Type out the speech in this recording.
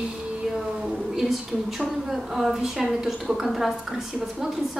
Или с какими-то черными вещами, тоже такой контраст красиво смотрится.